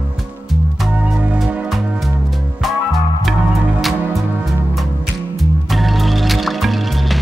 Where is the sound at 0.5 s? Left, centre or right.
Centre.